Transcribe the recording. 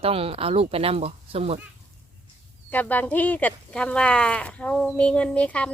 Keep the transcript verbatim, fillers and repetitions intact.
ต้องเอาลูกไปนำบ่สมมุติ กับบางที่ก็คำว่าเฮามีเงินมีคำ